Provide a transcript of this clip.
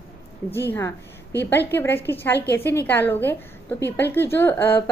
जी हाँ, पीपल के वृक्ष की छाल कैसे निकालोगे? तो पीपल की जो